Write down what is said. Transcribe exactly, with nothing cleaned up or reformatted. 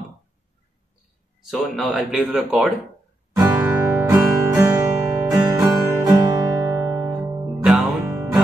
So now I'll play through the chord. Down,